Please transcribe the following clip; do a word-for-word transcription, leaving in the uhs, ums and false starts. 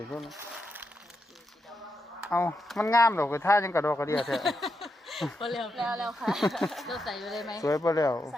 เอามันงามดอกกระท่ายังกระดอกกระเดียแท้ แล้วแล้วค่ะ เราใส่ไปเลยไหม สวยไปแล้ว